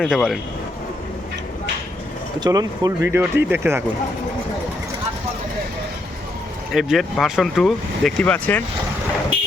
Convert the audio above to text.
নিতে পারেন। তো চলুন, ফুল ভিডিওটি দেখতে থাকুন। FZ version 2 দেখতে পাচ্ছেন।